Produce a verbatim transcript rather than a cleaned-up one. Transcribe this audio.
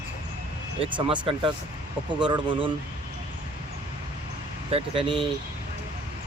एक समाजकंटक पप्पू गरुड म्हणून त्या ठिकाणी.